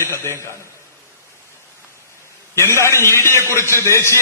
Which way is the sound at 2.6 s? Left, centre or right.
Left.